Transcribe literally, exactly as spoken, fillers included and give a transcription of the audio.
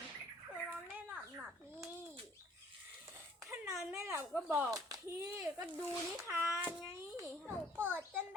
หนูนอนไม่หลับนะพี่ ถ้านอนไม่หลับก็บอกพี่ก็ดูนิทานไง หนูเปิดจน